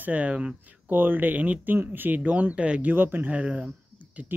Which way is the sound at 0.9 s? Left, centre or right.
Right.